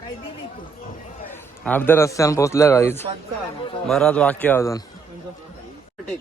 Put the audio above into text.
अर्ध्या रस्त्यानं पोचल्या गाईज, बराच बाकी आहे अजून.